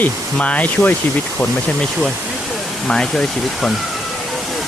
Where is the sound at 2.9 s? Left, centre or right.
Centre.